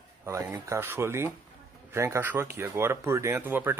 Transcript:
Olha lá, ele encaixou ali, já encaixou aqui. Agora por dentro eu vou apertar.